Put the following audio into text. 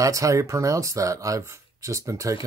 That's how you pronounce that. I've just been taking